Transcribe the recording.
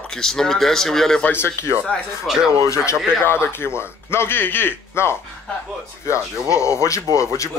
Porque se não me desse, eu ia levar isso aqui, ó. Sai, sai fora. Eu já tinha pegado aqui, mano. Não, Gui, não. Viado, eu vou de boa, eu vou de boa.